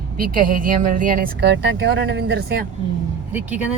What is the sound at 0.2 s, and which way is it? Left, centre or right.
Speech, right.